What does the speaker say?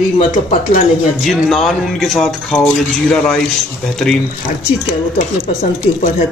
मतलब पतला नहीं है। ये नान उनके साथ खाओ या जीरा राइस बेहतरीन। हर चीज़ का वो तो अपने पसंद के ऊपर है।